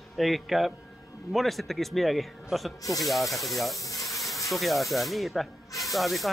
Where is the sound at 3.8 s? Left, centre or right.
Left.